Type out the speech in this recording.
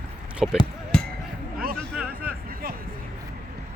Cutback.